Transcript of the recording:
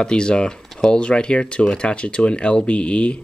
Got these holes right here to attach it to an LBE.